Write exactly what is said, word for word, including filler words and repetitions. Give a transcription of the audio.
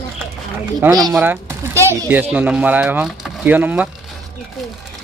કયો નંબર આવ્યો? હિતેશનો નંબર આવ્યો. હા, કયો નંબર?